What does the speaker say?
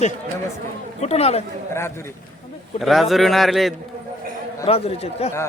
नमस्ते. कुठून आलाय? राजुरी. राजुरी नारले. राजुरीचे आहेत का?